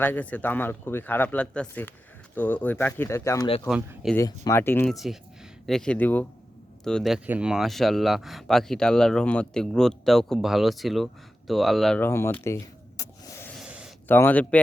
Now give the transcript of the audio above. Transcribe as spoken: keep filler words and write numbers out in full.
গেছে, তো আমার খুবই খারাপ লাগতেছে। তো ওই পাখিটাকে আমরা এখন এই যে মাটির নিচে রেখে দিব। তো দেখেন মাশাআল্লাহ, পাখিটা আল্লাহর রহমতে গ্রোথটাও খুব ভালো ছিল। তো আল্লাহর রহমতে তো আমাদের।